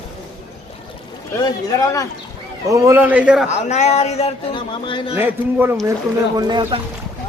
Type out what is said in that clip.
इधर आओ ना. ओ, बोलो ना, इधर आओ. आओ ना यार इधर तुम. नहीं, तुम बोलो, मेरे को नहीं बोलने आता.